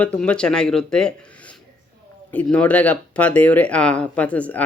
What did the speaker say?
ತುಂಬ ಚೆನ್ನಾಗಿರುತ್ತೆ. ಇದು ನೋಡಿದಾಗ ಅಪ್ಪ ದೇವರೇ, ಆ.